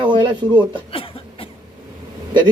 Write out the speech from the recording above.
व्हायला सुरू होतात. कधी.